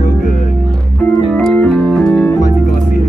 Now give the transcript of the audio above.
Real good. I might be going to see him.